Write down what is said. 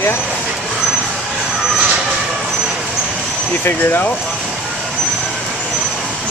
Yeah. You figure it out?